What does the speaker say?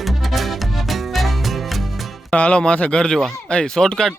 હાલો માથે ઘર જોવા. એ શોર્ટકટ.